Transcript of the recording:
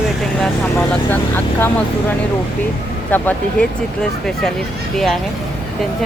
वेटिंगला थांबावं लागतं आणि अख्खा मसूर आणि रोटी चपाती हेच इथले स्पेशालिटी आहे त्यांच्या.